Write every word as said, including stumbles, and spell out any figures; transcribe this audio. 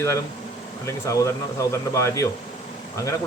ചെയ്താലും അല്ലെങ്കിൽ സഹോദരനോ സഹോദരന്റെ ഭാര്യയോ അങ്ങനെ.